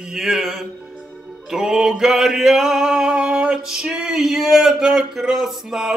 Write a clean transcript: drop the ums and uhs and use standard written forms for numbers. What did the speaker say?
То горячие да краснодонные.